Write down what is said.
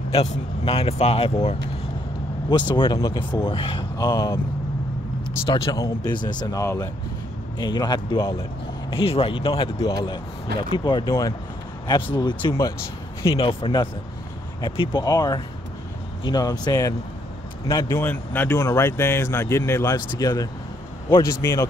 F 9 to 5, or what's the word I'm looking for? Start your own business and all that. And you don't have to do all that. And he's right. You don't have to do all that. You know, people are doing absolutely too much, you know, for nothing. And people are, you know what I'm saying, not doing the right things, not getting their lives together, or just being okay.